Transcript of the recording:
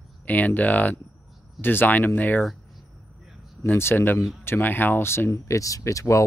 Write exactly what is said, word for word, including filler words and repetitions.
and uh, design them there, and then send them to my house. And it's it's well